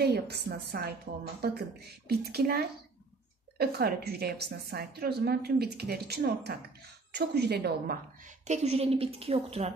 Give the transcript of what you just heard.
Yapısına sahip olma. Bakın bitkiler ökaryot hücre yapısına sahiptir. O zaman tüm bitkiler için ortak. Çok hücreli olma. Tek hücreli bitki yoktur.